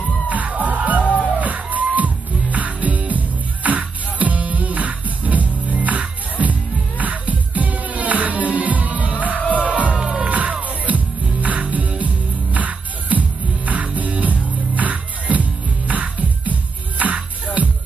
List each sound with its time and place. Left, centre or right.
0.3 s music: right
1.0 s music: left
1.4 s music: right